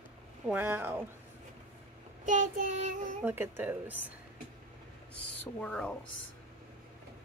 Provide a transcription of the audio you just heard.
Wow. Look at those swirls.